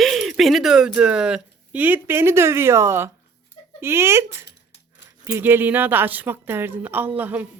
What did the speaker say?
Beni dövdü. Yiğit beni dövüyor. Yiğit. Bilge Lina da açmak derdin. Allah'ım.